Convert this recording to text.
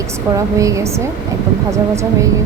Mix করা হয়ে গেছে, একদম ভাজা ভাজা হয়ে গেছে।